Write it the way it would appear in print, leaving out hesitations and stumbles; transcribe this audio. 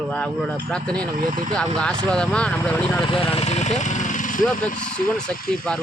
அவங்களோட பிரார்த்தனையை நம்ம ஏற்றுக்கிட்டு அவங்க ஆசீர்வாதமாக நம்மளை வழிநடத்த நினச்சிக்கிட்டு சிவன் சக்தி.